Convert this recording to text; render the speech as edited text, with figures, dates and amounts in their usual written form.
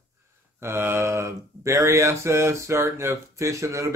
Berryessa starting to fish a little